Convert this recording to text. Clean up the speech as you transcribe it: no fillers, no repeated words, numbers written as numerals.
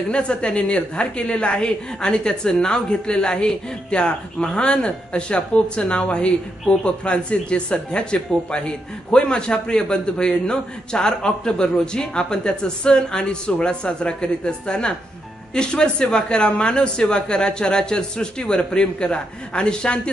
जगण्याचा त्याने निर्धार केलेला आहे आणि त्याचं नाव घेतलेलं आहे. त्या महान अशा पोपचं नाव आहे पोप फ्रान्सिस, जे सध्याचे पोप आहेत. होय माझ्या प्रिय बंधू भगिनींनो, 4 ऑक्टोबर रोजी आपण त्याचा सण आणि सोहळा साजरा करीत असताना ईश्वर सेवा करा, मानव सेवा करा, चराचर सृष्टीवर प्रेम करा आणि शांती.